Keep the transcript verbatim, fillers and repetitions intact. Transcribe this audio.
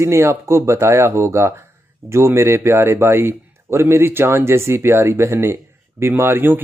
ने आपको बताया होगा। जो मेरे प्यारे भाई और मेरी चांद जैसी प्यारी बहनें बीमारियों की।